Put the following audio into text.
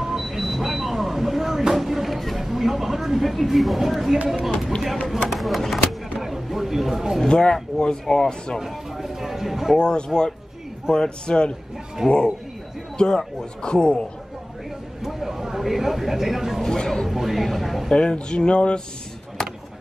And drive on. But hurry, don't get a picture after we help 150 people, or at the end of the month, whichever comes first. Scott Tyler, your dealer. That was awesome. Or is what Brett said, whoa, that was cool. And did you notice?